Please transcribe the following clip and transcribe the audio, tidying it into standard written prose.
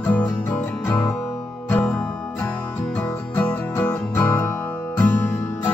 (no speech)